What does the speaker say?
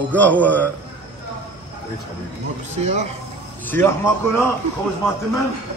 وقهوة. ايش حبيبي؟ ماكو سياح؟ سياح ماكو هنا، خبز ما تمن.